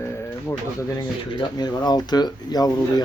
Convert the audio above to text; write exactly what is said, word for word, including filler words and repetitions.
Burada da dediğim gibi çocuk yatma yeri var. Altı yavrulu.